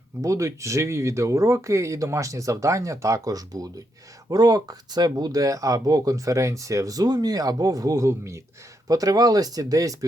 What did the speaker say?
Будуть живі відеоуроки і домашні завдання також будуть. Урок це буде або конференція в Zoom, або в Google Meet. По тривалості десь.